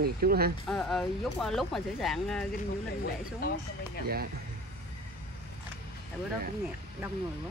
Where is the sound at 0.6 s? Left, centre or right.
Centre.